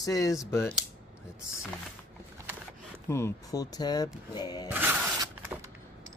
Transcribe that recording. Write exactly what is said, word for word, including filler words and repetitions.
Is, but let's see. Hmm, pull tab? Nah.